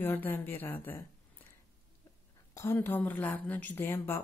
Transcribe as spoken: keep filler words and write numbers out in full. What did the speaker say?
Yordam beradi. Qon tomirlarini judayam.